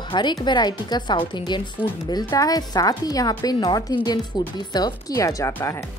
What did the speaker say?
हर एक वैरायटी का south Indian food मिलता है, साथ ही यहाँ पे north Indian food भी सर्व किया जाता है।